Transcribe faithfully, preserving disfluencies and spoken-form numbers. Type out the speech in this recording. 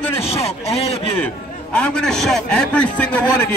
Going to shock all of you. I'm going to shock every single one of you.